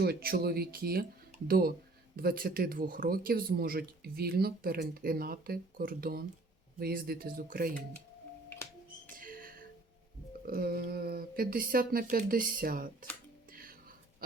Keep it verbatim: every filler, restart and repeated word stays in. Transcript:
Чоловіки до двадцяти двох років зможуть вільно перетинати кордон, виїздити з України. Е, п'ятдесят на п'ятдесят.